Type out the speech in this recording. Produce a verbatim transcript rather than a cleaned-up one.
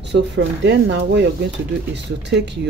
So from there now, what you're going to do is to take your